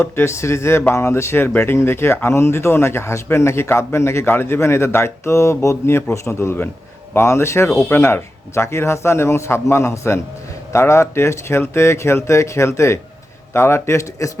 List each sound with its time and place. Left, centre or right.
0.0 s speech: left